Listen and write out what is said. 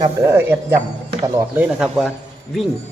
ครับเด้อ แอดย้ำตลอดเลยนะครับว่าวิ่ง